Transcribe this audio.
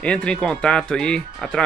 Entre em contato aí através